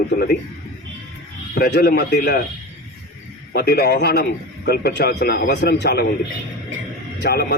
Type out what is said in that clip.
జరుగుతున్నది. ప్రజల మధ్యలో అవగాహన కల్పించాల్సిన అవసరం చాలా ఉంది. చాలా మంది.